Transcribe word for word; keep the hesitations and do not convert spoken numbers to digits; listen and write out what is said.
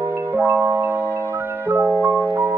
(no speech)